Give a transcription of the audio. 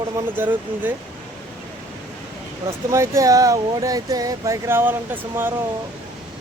అన్నది జరుగుతుంది. ప్రస్తుతం అయితే ఓడి అయితే పైకి రావాలంటే సుమారు